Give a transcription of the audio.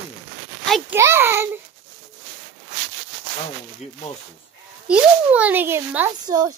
Again? I want to get muscles. You don't want to get muscles.